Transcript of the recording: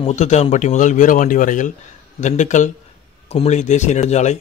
முத்துத்தேவன்பட்டி முதல் வீரபாண்டி வரையில் திண்டுக்கல் குமுளி தேசிய நெடுஞ்சாலை